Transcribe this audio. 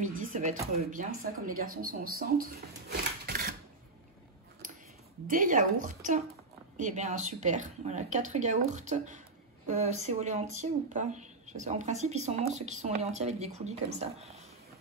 Midi, ça va être bien ça, comme les garçons sont au centre. Des yaourts. Et bien super, voilà, 4 yaourts. C'est au lait entier ou pas? Je sais, en principe, ils sont bons ceux qui sont au lait entier avec des coulis comme ça.